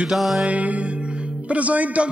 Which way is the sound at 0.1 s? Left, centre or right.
Centre.